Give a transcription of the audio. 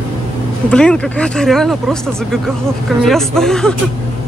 Блин, какая-то реально просто забегаловка местная.